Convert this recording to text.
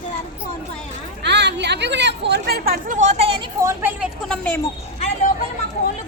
అవి కూడా ఫోన్ పేలు పర్సులు పోతాయని ఫోన్ పేలు పెట్టుకున్నాం మేము. ఆ లోపల మా ఫోన్లు.